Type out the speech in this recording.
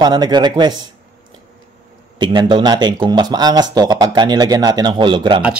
Pa na nagre-request. Tignan daw natin kung mas maangas to kapag nilagyan natin ng hologram. At